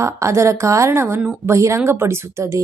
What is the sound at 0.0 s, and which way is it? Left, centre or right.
Speech, right.